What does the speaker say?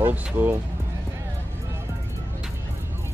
Old school.